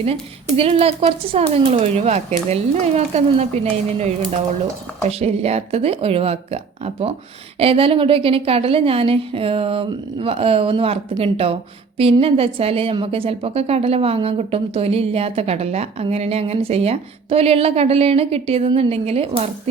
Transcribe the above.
പിന്നെ ഇതിലുള്ള കുറച്ച് സാധനങ്ങൾ ഒഴിവാക്കരുത്. എല്ലാം ഒഴിവാക്കാൻ നിന്നാൽ പിന്നെ അതിന് ഒഴിവുണ്ടാവുള്ളൂ. പക്ഷേ ഇല്ലാത്തത് ഒഴിവാക്കുക. അപ്പോൾ ഏതായാലും ഇങ്ങോട്ട് നോക്കിയാണെങ്കിൽ കടല ഞാൻ ഒന്ന് വറുത്ത് കേട്ടോ. പിന്നെന്താ വെച്ചാൽ നമുക്ക് ചിലപ്പോൾ ഒക്കെ കടല വാങ്ങാൻ കിട്ടും, തൊലി ഇല്ലാത്ത കടല. അങ്ങനെ അങ്ങനെ ചെയ്യുക. തൊലിയുള്ള കടലയാണ് കിട്ടിയതെന്നുണ്ടെങ്കിൽ വറുത്ത്.